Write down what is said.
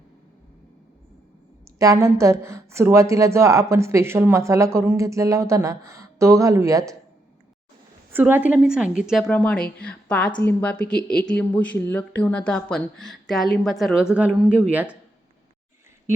त्यानंतर सुरुवातीला जो आपण स्पेशल मसाला करून घेतलेला होता ना, तो घालूयात. सुरुवातीला मी सांगितल्याप्रमाणे 5 लिंबापैकी एक लिंबू शिल्लक ठेवून आता आपण त्या लिंबाचा रस घालून घेऊयात.